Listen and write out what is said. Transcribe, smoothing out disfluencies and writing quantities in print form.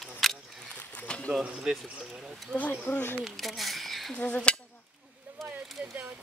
Да. 10 Давай, кружи, давай. Давай, оце де.